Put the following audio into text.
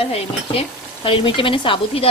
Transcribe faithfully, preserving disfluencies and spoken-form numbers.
हरी मिर्चें हरी मिर्चें मैंने साबुत ही।